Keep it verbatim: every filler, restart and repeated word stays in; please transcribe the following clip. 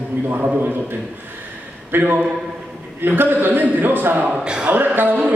Un poquito más rápido con el top diez. Pero nos cambia totalmente, ¿no? O sea, ahora cada uno.